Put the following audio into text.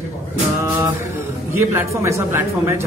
ये प्लेटफॉर्म ऐसा प्लेटफॉर्म है।